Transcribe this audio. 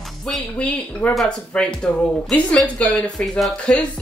We're about to break the rule. This is meant to go in the freezer because